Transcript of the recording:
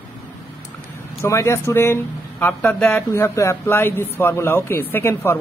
So my dear student, after that we have to apply this formula. Okay, second formula.